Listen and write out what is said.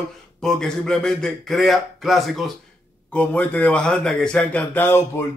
Porque simplemente crea clásicos como este de Bajanda que se han cantado por